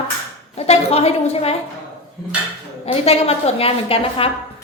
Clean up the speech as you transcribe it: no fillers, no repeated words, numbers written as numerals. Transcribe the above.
แล้วเต้นเคาะให้ดูใช่ไหม อันนี้เต้นก็มาตรวจงานเหมือนกันนะครับ